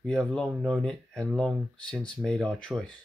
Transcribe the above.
We have long known it and long since made our choice.